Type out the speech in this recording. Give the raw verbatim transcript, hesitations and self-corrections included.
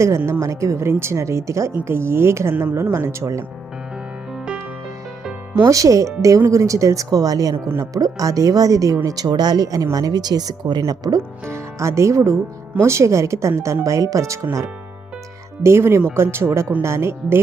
గ్రంథం మనకి వివరించిన రీతిగా ఇంకా ఏ గ్రంథంలోనూ మనం చూడలేం. మోషే దేవుని గురించి తెలుసుకోవాలి అనుకున్నప్పుడు, ఆ దేవాది దేవుని చూడాలి అని మనవి చేసి కోరినప్పుడు ఆ దేవుడు మోషే గారికి తను తను బయలుపరుచుకున్నారు. దేవుని ముఖం చూడకుండానే.